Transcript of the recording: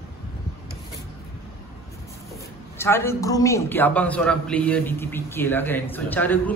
Cara grooming, okay, abang seorang player di TPK lah kan. So cara grooming.